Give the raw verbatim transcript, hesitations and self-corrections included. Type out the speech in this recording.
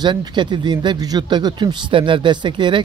Düzenli tüketildiğinde vücuttaki tüm sistemleri destekleyerek.